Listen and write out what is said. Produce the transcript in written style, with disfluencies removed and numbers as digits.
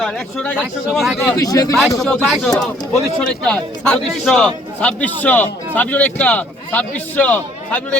100 টাকা, 100 টাকা, 2200, 2200, 2500 টাকা, 2500, 2600, 2600 টাকা, 2600, 2600।